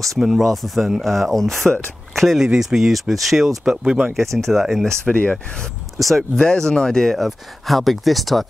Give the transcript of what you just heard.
Horseman rather than on foot. Clearly these were used with shields, but we won't get into that in this video. So there's an idea of how big this type